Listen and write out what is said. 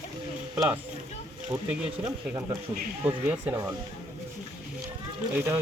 Plus ঘুরতে গিয়েছিলাম, সেখানকার ছবি, কোচবিহার সিনেমা হল। এইটা।